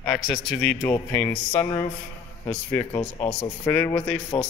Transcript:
Access to the dual pane sunroof. This vehicle is also fitted with a full